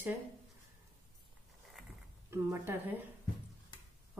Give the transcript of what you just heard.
है, मटर है।